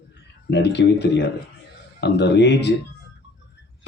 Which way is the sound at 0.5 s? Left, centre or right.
Left.